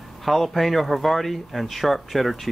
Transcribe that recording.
Jalapeno Havarti, and sharp cheddar cheese.